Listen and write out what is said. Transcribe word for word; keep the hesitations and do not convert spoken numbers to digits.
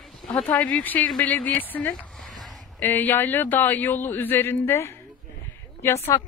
Hatay Büyükşehir Belediyesi'nin e, Yayladağ yolu üzerinde yasak.